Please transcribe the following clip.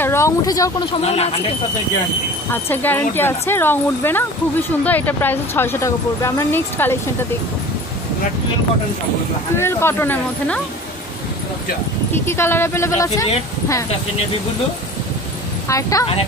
রং উঠে যাওয়ার কোনো সম্ভাবনা আছে? 100% গ্যারান্টি। আচ্ছা, গ্যারান্টি আছে, রং উঠবে না। খুবই সুন্দর। এটা প্রাইস 600 টাকা পড়বে। আমরা নেক্সট কালেকশনটা দেখব। টুয়েল কটন কাপড়, টুয়েল কটনের মধ্যে না? কি কি কালার অ্যাভেলেবেল আছে? হ্যাঁ, নেভি ব্লু, আর একটা।